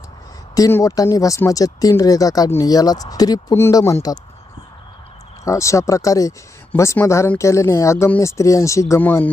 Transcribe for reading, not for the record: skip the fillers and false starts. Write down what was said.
तीन बोटांनी भस्माच्या तीन रेघा काढणे यालाच त्रिपुंड म्हणतात. अशा प्रकारे भस्म धारण केल्याने अगम्य स्त्रियांशी गमन.